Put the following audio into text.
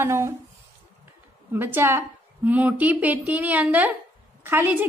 બચ્ચા, મોટી પેટીની અંદર ખાલી.